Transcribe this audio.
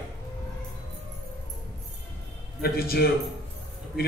Gadichü.